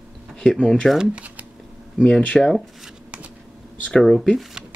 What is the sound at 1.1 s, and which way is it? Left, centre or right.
Speech, right.